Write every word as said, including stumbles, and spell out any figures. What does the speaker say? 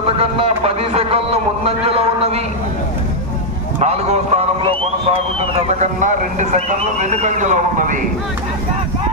కన్నా పది సెకండ్లు ముందంజలో ఉన్నవి. నాలుగో స్థానంలో కొనసాగుతున్న జత కన్నా రెండు సెకండ్లు వెనుకంజలో ఉన్నవి.